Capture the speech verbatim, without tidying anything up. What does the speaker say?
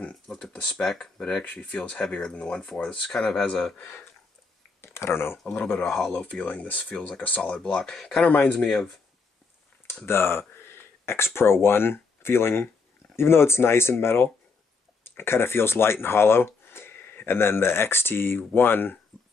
Looked up the spec, but it actually feels heavier than the one four. This kind of has a, I don't know, a little bit of a hollow feeling. This feels like a solid block. Kind of reminds me of the X Pro one feeling, even though it's nice and metal, it kind of feels light and hollow. And then the X T one